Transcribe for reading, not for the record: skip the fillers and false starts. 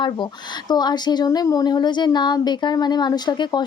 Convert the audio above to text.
পারবো। তো আর সেই জন্যই মনে হলো যে না, বেকার মানে মানুষটাকে কষ্ট।